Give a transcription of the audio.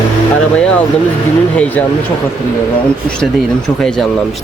Arabayı aldığımız günün heyecanını çok hatırlıyorum. Unutmuş da değilim. Çok heyecanlanmıştım.